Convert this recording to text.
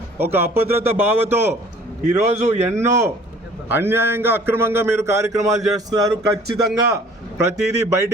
ఒక అభద్రత భావతో ఈరోజు ఎన్నో అన్యాయంగా అక్రమంగా మీరు కార్యక్రమాలు చేస్తున్నారు. ఖచ్చితంగా ప్రతిదీ బయట.